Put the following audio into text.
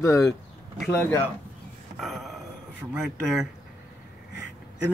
The plug out from right there. And